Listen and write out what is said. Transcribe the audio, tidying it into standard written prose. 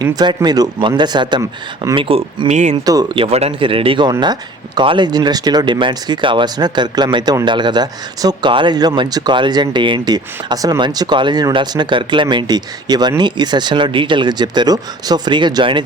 In fact మీరు 100% మీకు మీ ఎంతో ఇవ్వడానికి రెడీగా ఉన్న కాలేజ్ ఇండస్ట్రీలో డిమాండ్స్కి కావాల్సిన కరికులం అయితే ఉండాలి కదా. సో కాలేజ్లో మంచి కాలేజ్ అంటే ఏంటి, అసలు మంచి కాలేజీ ఉండాల్సిన కరికులం ఏంటి, ఇవన్నీ ఈ సెషన్లో డీటెయిల్గా చెప్తారు. సో ఫ్రీగా జాయిన్.